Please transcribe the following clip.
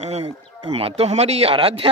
माँ तो हमारी आराध्या।